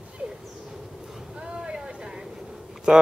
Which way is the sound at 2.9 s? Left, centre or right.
Right.